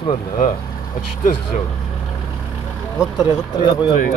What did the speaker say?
Ha, ad tcedd azegzaw. D ṭṭri, d ṭṭri a xuya.